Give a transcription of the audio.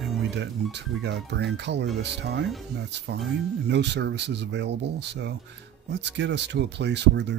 And we didn't. We got brand color this time. That's fine. No services available. So let's get us to a place where